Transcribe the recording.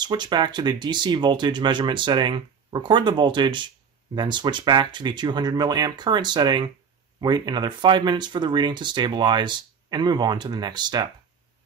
Switch back to the DC voltage measurement setting, record the voltage, then switch back to the 200 milliamp current setting, wait another 5 minutes for the reading to stabilize, and move on to the next step.